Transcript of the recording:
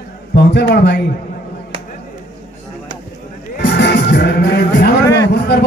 पहुंचल बड़ भाई। बंद कर।